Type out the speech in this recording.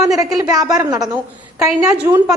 നിരക്കിൽ വ്യാപാരം നടന്നു. കഴിഞ്ഞ ജൂൺ.